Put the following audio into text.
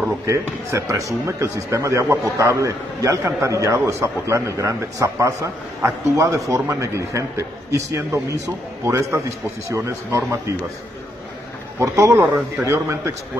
Por lo que se presume que el sistema de agua potable y alcantarillado de Zapotlán el Grande, Sapasa, actúa de forma negligente y siendo omiso por estas disposiciones normativas. Por todo lo anteriormente expuesto,